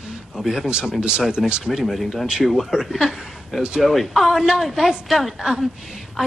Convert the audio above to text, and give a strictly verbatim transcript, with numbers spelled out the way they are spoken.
I'll be having something to say at the next committee meeting, don't you worry. How's Joey? Oh, no, Baz, don't. Um, I